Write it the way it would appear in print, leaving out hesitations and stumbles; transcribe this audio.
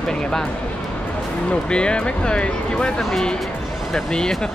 เป็นไงบ้าง หนุกดีนะไม่เคยคิดว่าจะมีแบบนี้